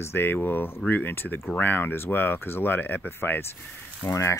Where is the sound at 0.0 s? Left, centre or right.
Left.